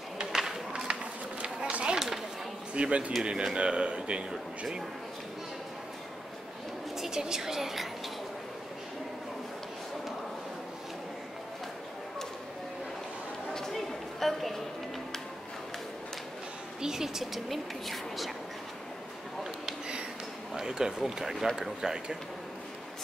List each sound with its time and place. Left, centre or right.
0.3 s a sound: centre
1.4 s run: right
2.7 s speech: right
3.2 s speech: centre
4.3 s speech: centre
7.0 s a woman's voice: centre
13.5 s a sound: centre
16.8 s a woman's voice: centre
20.5 s speech: centre
21.8 s speech: centre